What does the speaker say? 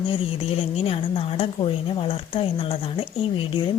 രീതിയിൽ എങ്ങനെയാണ് നാടൻ കോഴീനെ വളർത്തുക എന്നുള്ളതാണ് ഈ വീഡിയോയിൽ.